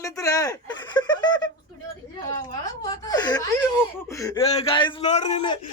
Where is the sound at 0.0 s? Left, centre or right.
Centre.